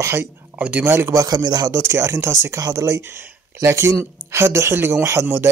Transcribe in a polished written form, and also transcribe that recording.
Baxay Cabdimaalig baa ka mid ahaa dadkii arrintaasi ka hadlay, laakiin hadda xilligan waxaad moodaa.